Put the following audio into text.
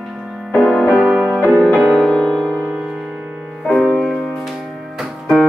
(no speech)